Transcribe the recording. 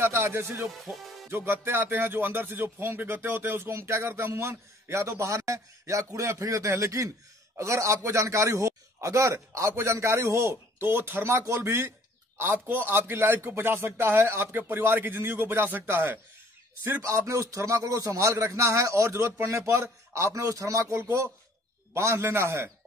आता है। जैसे जो गत्ते आते हैं, जो अंदर से जो फोम के गत्ते होते हैं, उसको हम क्या करते हैं अमूमन या तो बाहर में या कूड़े में फेंक देते हैं। लेकिन अगर आपको जानकारी हो तो थर्माकोल भी आपको आपकी लाइफ को बचा सकता है, आपके परिवार की जिंदगी को बचा सकता है। सिर्फ आपने उस थर्माकोल को संभाल कर रखना है और जरूरत पड़ने पर आपने उस थर्माकोल को बांध लेना है।